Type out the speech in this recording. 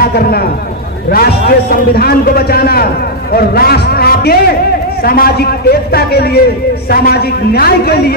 करना, राष्ट्रीय संविधान को बचाना और राष्ट्र आपके सामाजिक एकता के लिए, सामाजिक न्याय के लिए।